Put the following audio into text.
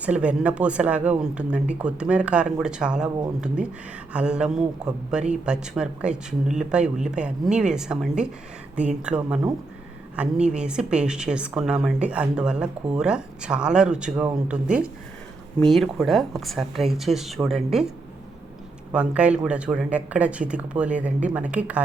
అసలు వెన్నపూసలాగా ఉంటుందండి. కొత్తిమీర కారం కూడా చాలా బాగుంటుంది. అల్లము, కొబ్బరి, పచ్చిమిరపకాయ, చిన్నుల్లిపాయ, ఉల్లిపాయ అన్నీ వేసామండి. దీంట్లో మనం అన్నీ వేసి పేస్ట్ చేసుకున్నామండి. అందువల్ల కూర చాలా రుచిగా ఉంటుంది. మీరు కూడా ఒకసారి ట్రై చేసి చూడండి. వంకాయలు కూడా చూడండి, ఎక్కడ చితికిపోలేదండి మనకి.